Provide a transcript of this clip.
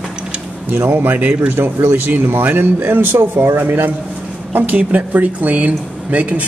You know, my neighbors don't really seem to mind, and so far, I mean, I'm keeping it pretty clean, making